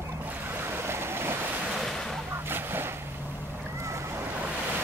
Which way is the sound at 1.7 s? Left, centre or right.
Centre.